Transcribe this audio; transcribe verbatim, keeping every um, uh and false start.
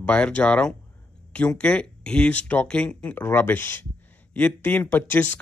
बाहर जा रहा हूँ क्योंकि he is talking rubbish। ये तीन पच्चीस।